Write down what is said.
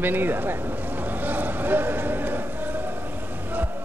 Bienvenida. Bueno.